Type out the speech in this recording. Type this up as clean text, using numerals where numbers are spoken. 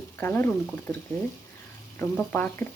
Colour ஒன்று கொடுத்துருக்கு. ரொம்ப பார்க்குறது.